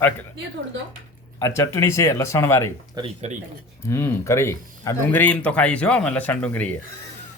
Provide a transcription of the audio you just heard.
આ ચટણી છે લસણવાળી. કરી કરી. કરી. આ ડુંગળી એમ તો ખાઈ છે હો અમે, લસણ ડુંગળી એ.